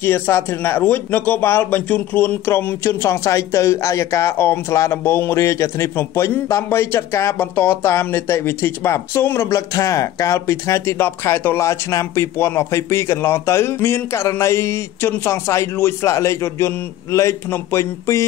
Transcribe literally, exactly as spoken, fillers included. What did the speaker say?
ជាសាធារណៈរួច នគរបាលបញ្ជូនខ្លួនក្រុមជនសង្ស័យទៅអយ្យការអមសាលាដំបងរាជធានីភ្នំពេញ ដើម្បីចាត់ការបន្តតាមនីតិវិធីច្បាប់។ សូមរំលឹកថា កាលពីថ្ងៃទីដប់ខែតុលាឆ្នាំពីរពាន់ម្ភៃពីរកន្លងទៅ មានករណីជនសង្ស័យលួចស្លាកលេខរថយន្តលេខភ្នំពេញពីរ